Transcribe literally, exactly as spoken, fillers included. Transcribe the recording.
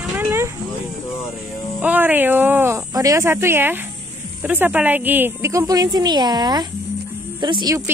Mana? Oh, itu Oreo. Oh, Oreo. Oreo satu ya. Terus apa lagi? Dikumpulin sini ya. Terus Yupi.